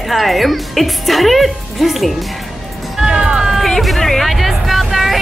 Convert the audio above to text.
Time, it started drizzling. Can you feel the rain? I just felt the rain.